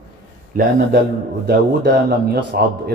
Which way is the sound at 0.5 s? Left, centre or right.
Right.